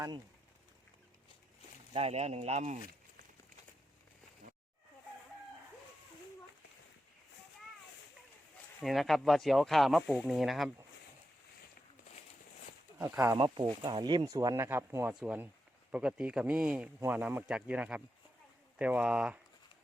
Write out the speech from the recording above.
ได้แล้วหนึ่งลำ นี่นะครับว่าเสียวข่ามาปลูกนี่นะครับ เอาข่ามาปลูกริมสวนนะครับ หัวสวนปกติก็มีหัวน้ำหมักจักอยู่นะครับ แต่ว่า